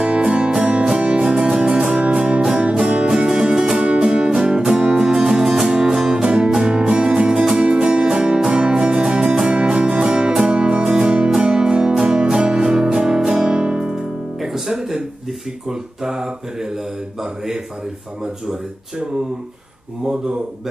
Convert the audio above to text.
Ecco, se avete difficoltà per il barré, fare il fa maggiore, c'è un modo